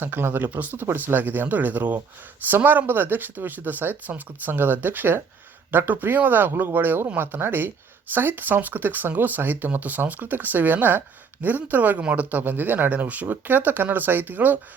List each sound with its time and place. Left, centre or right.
0.0 s speech: right